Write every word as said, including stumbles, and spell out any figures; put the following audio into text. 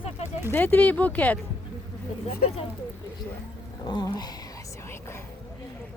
Де твій букет? Ой, хазяйка.